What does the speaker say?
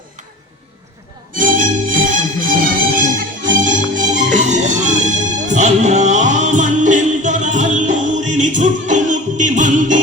అన్నా మన్నెందొర అల్లూరిని చుట్టుముట్టి మంది.